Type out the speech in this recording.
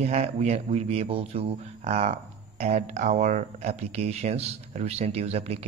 We will be able to add our applications, recent use applications.